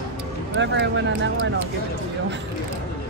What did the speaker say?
Whatever I win on that one, I'll give it to you.